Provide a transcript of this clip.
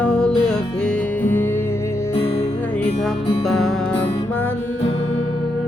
เลือกเองให้ทำตามมัน